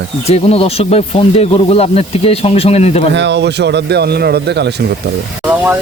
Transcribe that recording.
যে কোনো দর্শক ভাই ফোন দিয়ে গরুগুলো আপনার থেকে সঙ্গে সঙ্গে নিতে পারবে। হ্যাঁ, অবশ্যই অর্ডার দিয়ে, অনলাইন অর্ডার দিয়ে কালেকশন করতে পারবে।